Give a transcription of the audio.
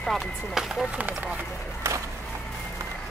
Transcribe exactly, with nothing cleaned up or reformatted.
Probably too much. fourteen is probably better.